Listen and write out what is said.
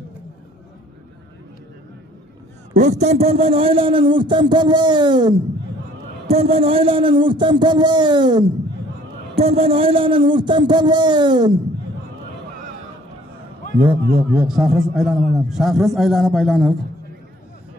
O'ktam polvon aylaning, O'ktam polvon. Polvon aylaning, O'ktam polvon. Polvon aylaning, O'ktam polvon. Yo'q, yo'q, yo'q. Shahriz aylanib aylanib. Shahriz aylanib aylanib.